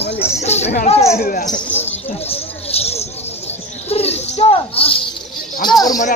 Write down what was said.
அந்த.